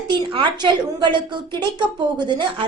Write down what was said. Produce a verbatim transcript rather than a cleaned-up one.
ஆற்றல் உங்களுக்கு கிடைக்க போகுதுன்னு.